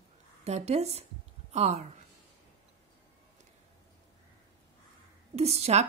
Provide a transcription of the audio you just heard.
that is R. This chapter.